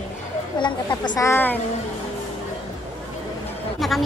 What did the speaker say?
Walang katapusan. Na kami.